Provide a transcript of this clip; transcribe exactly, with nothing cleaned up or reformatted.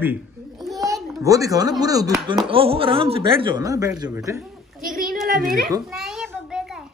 वो दिखाओ ना पूरे दोनों। ओहो आराम से बैठ जाओ ना, बैठ जाओ बेटे। ये ग्रीन वाला मेरे देखो। नहीं, ये बब्बे का है।